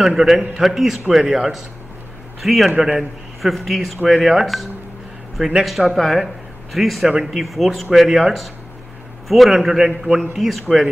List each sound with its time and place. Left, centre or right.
0.0 s a man's voice: centre